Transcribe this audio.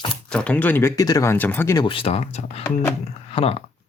자, 동전이 몇 개 들어가는지 한번 확인해 봅시다. 자, 하나,